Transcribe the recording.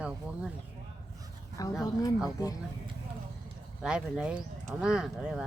เอาบ่เงิน เอาบ่เงิน เอาบ่เงินหลายปานใดเอามาก็เลยว่า